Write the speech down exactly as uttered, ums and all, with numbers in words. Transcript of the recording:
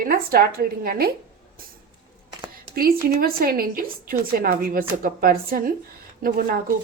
Start reading అని. Please universe and angels, చూసే నా వ్యూవర్స్ ఒక పర్సన్ నువ్వు నాకు.